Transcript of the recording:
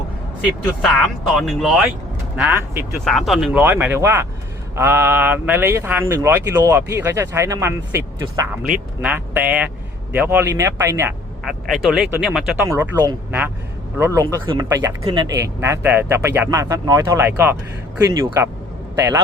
10.3 ต่อ 100 นะ 10.3 ต่อ 100 หมายถึงว่า ในระยะทาง 100 กิโลอ่ะพี่เขาจะใช้น้ำมัน 10.3 ลิตรนะ แต่เดี๋ยวพอ remap ไปเนี่ยไอตัวเลขตัวเนี้ยมันจะต้องลดลงนะ ลดลงก็คือมันประหยัดขึ้นนั่นเองนะ แต่จะประหยัดมากน้อยเท่าไหร่ก็ขึ้นอยู่กับแต่ละ